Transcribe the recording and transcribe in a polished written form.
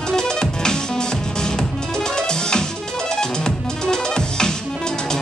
(no speech)